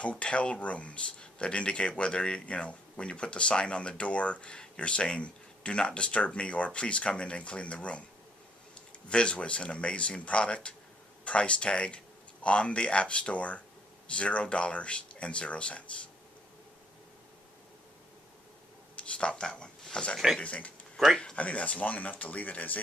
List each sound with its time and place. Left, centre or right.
0.0 s speech: left
9.1 s speech: left
18.9 s speech: left
20.3 s speech: left